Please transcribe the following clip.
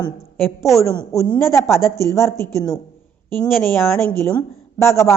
എപ്പോഴും ഉന്നത പദത്തിൽ വർത്തിക്കുന്നു. ഇങ്ങനെയാണെങ്കിലും ഭഗവാൻ.